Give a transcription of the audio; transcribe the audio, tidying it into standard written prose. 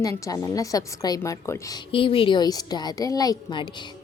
ನನ್ನ ಚಾನಲ್ನ ಸಬ್ಸ್ಕ್ರೈಬ್ ಮಾಡ್ಕೊಳ್ಳಿ. ಈ ವಿಡಿಯೋ ಇಷ್ಟ ಆದರೆ ಲೈಕ್ ಮಾಡಿ.